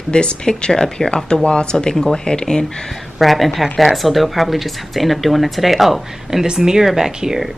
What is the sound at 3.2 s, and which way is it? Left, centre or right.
Speech, centre.